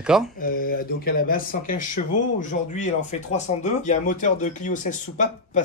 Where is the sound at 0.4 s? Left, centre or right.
Left.